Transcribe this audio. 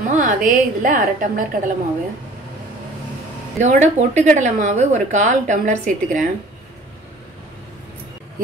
அதே இதில் அரை டம்ளர் கடலை மாவு, இதோட பொட்டுக்கடலை மாவு ஒரு 1/4 டம்ளர் சேர்த்துக்கிறேன்.